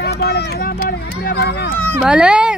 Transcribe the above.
Bowling.